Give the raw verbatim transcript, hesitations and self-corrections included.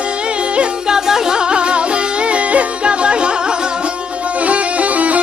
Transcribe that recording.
Qadayalım, qadayalım.